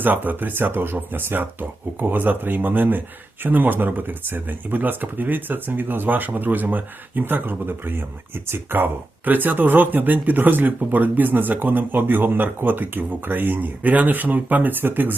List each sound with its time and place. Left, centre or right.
0.0 s speech: right